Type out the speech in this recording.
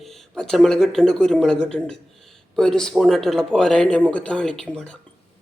പച്ചമുളക് ഇട്ടിട്ടുണ്ട്, കുരുമുളക് ഇട്ടിട്ടുണ്ട്. ഇപ്പോൾ ഒരു സ്പൂണായിട്ടുള്ള പോരായിട്ട് നമുക്ക് താളിക്കുമ്പോൾ ഇടാം.